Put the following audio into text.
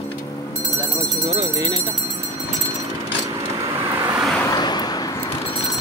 Wala naman siguro, hindi na ito.